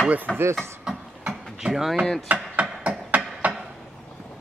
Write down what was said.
With this giant